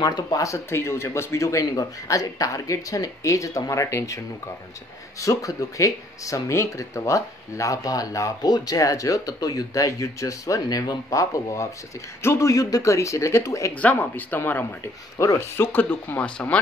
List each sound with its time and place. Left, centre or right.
0.0 s speech: left
5.2 s speech: left
13.7 s speech: left
15.1 s speech: left; by 16.5 s centre